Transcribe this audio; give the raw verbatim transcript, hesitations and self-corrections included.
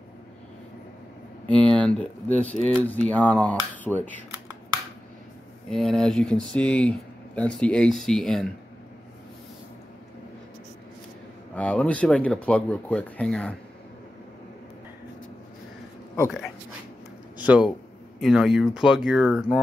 And this is the on-off switch. And as you can see, that's the A C in. Uh, let me see if I can get a plug real quick. Hang on. Okay. So, you know, you plug your normal